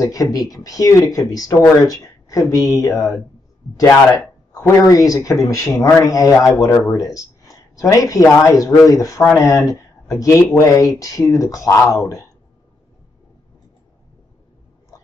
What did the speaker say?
It could be compute, it could be storage, it could be data queries, it could be machine learning, AI, whatever it is. So an API is really the front end, a gateway to the cloud.